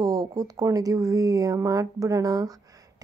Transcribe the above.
ಕೂತ್ಕೊಂಡಿದ್ದೀವಿ, ಮಾಡಿಬಿಡೋಣ.